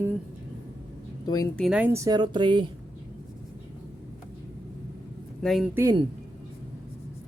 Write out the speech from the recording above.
2903 19.